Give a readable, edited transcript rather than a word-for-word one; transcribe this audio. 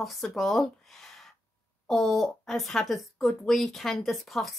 Possible, or has had a good weekend as possible.